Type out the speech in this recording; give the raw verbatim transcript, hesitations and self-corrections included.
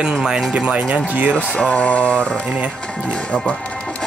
Main game lainnya, Gears or ini ya, apa?